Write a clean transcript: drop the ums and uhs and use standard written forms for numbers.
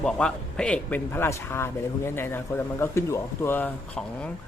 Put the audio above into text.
บอกว่าพระเอกเป็นพระราชาเป็นอะไรพวกนี้ในอนาคตมันก็ขึ้นอยู่กับตัวของ